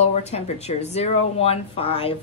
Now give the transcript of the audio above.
Lower temperature, 0, 1, 5.